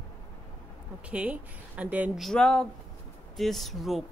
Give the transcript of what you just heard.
Okay, and then draw this rope.